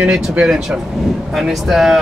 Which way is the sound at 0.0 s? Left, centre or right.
Right.